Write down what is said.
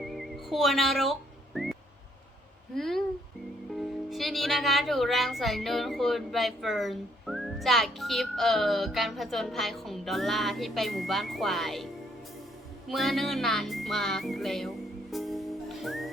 ครัวนรก ชื่อนี้นะคะถูกรังสรรค์โดยคุณใบเฟิร์น จากคลิปการผจญภัยของดอลลาร์ที่ไปหมู่บ้านควาย เมื่อเนิ่นนานมาแล้ว